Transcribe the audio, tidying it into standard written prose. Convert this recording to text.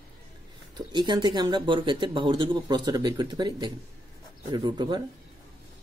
তো এখান থেকে আমরা বর্গক্ষেত্রের বাহুর দৈর্ঘ্য বা প্রস্থটা বের করতে পারি। দেখেন, রুট ওভার।